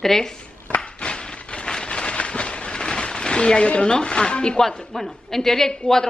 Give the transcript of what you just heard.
3. Y hay otro, ¿no? Ah, y 4. Bueno, en teoría hay 4.